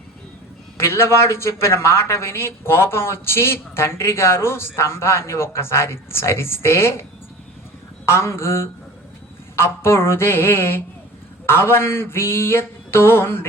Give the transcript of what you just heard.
పిల్లవాడు చెప్పిన మాట విని కోపం వచ్చి తండ్రి గారు స్తంభాన్ని ఒక్కసారి చరిస్తే, అంగు అప్పుడుదే అవన్ వీయత్తోన్.